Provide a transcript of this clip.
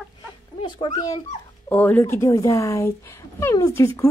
Come here, Scorpion. Oh, look at those eyes. Hi, Mr.